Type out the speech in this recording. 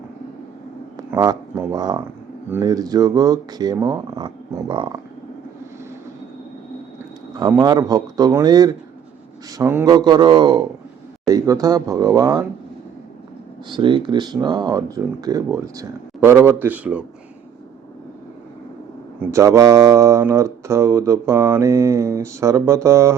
আত্মবান, নির্যোগ ক্ষেম আত্মবান। আমার ভক্তগণের সঙ্গ করো, এই কথা ভগবান শ্রীকৃষ্ণ অর্জুনকে বলছেন। পরবর্তী শ্লোক, যাবানর্থ উদপানে সর্বতঃ।